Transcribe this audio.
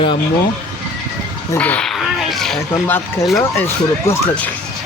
আম্মু এই যে এখন ভাত খাইলো, এই শুরু করছে।